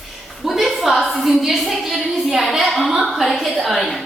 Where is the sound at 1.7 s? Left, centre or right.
Centre.